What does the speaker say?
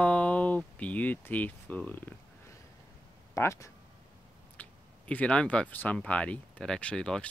Beautiful. But if you don't vote for some party that actually likes